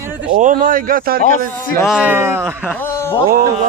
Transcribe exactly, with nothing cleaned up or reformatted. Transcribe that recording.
Oh my God arkadaşlar. Aa. Oh.